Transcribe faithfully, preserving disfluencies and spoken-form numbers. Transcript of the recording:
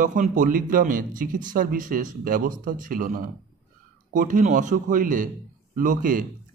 তখন পল্লীগ্রামে চিকিৎসার বিশেষ ব্যবস্থা ছিল না। কঠিন অসুখ হইলে লোকে।